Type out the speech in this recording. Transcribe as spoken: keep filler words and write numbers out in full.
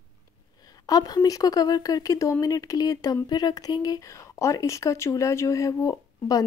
अब हम इसको कवर करके दो मिनट के लिए दम पे रख देंगे और इसका चूल्हा जो है वो बंद।